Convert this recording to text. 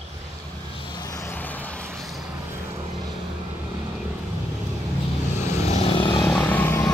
(no speech)